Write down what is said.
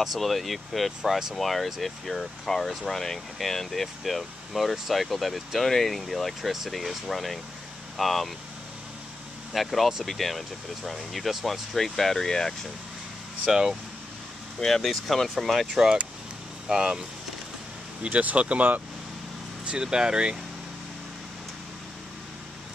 Possible that you could fry some wires if your car is running, and if the motorcycle that is donating the electricity is running, that could also be damaged if it is running. You just want straight battery action. So we have these coming from my truck. You just hook them up to the battery.